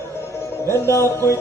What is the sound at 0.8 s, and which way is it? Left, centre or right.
Music, left.